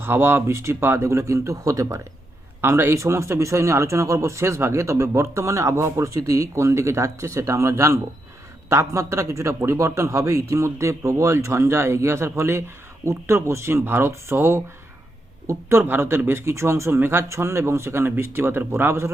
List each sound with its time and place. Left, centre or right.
0.0 s speech: right
2.6 s a man's voice: right
15.8 s speech: right